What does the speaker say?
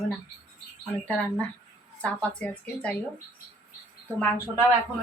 না, অনেকটা রান্নার চাপ আছে আজকে। যাই হোক, তো মাংসটাও এখন।